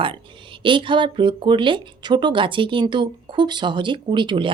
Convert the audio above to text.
এই খাবার প্রয়োগ করলে ছোট গাছেই কিন্তু খুব সহজে কুড়ি চলে।